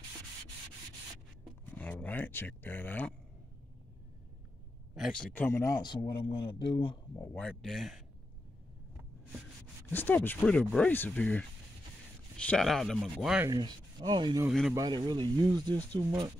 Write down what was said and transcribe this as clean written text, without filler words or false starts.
All right, check that out. Actually coming out, so what I'm gonna do, I'm gonna wipe that. This stuff is pretty abrasive here. Shout out to Meguiar's. I don't even know if anybody really used this too much.